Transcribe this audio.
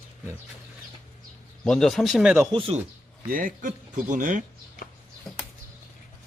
네. 먼저 30m 호수의 끝 부분을.